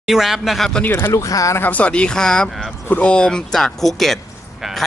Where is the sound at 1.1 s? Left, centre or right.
Left.